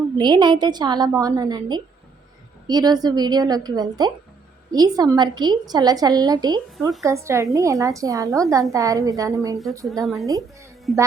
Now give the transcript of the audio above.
నేనైతే చాలా బాగున్నానండి. ఈరోజు వీడియోలోకి వెళ్తే ఈ సమ్మర్కి చల్ల చల్లటి ఫ్రూట్ కస్టర్డ్ని ఎలా చేయాలో, దాని తయారీ విధానం ఏంటో చూద్దామండి.